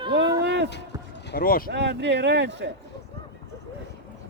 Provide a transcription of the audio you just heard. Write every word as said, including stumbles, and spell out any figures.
Голос! Хорош. Да, Андрей, раньше.